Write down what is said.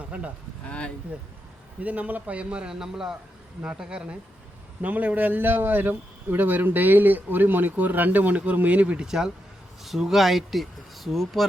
കണ്ട, ഇത് നമ്മളെ പയ്യന്മാരാണ്, നമ്മളെ നാട്ടുകാരാണ്. നമ്മളിവിടെ എല്ലാവരും ഇവിടെ വരും. ഡെയിലി 1 മണിക്കൂർ 2 മണിക്കൂർ മീൻ പിടിച്ചാൽ സുഖമായിട്ട് സൂപ്പർ.